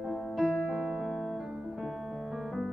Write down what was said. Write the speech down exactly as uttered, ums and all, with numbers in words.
(no speech)